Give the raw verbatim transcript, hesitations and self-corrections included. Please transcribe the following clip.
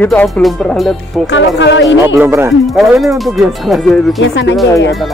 Itu aku belum pernah lihat. Kalau kalau ini Oh, belum pernah. Kalau ini untuk hiasan aja itu. Hiasan aja ya. Hiasan.